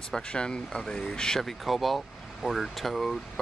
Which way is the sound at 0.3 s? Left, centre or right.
Centre.